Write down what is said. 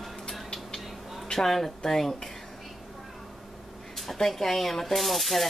Trying to think. I think I am. I think I'm going to cut a